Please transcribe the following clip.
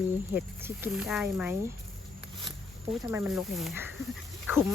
มีเห็ดที่กินได้ไหม อู้ทำไมมันรกอย่างเงี้ย คุ้ม